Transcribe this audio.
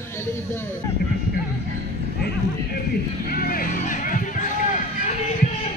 Eli Ibol. Ketat sekali. Edu, Evin, Alex, masih.